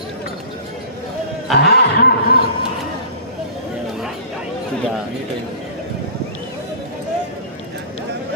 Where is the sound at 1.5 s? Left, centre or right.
Left.